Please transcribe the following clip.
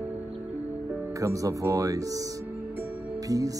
Comes a voice, peace.